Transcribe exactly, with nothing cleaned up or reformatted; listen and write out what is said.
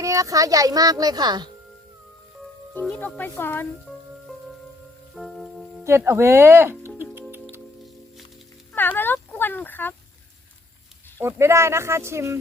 นี่นะคะใหญ่มากเลยค่ะ ทีนี้ออกไปก่อน Get away. หมามารบกวนครับ อดไม่ได้นะคะชิม